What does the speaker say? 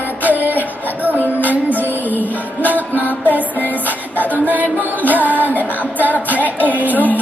하고 있는지 Not my business. 나도 날 몰라. 내 맘 따라 play.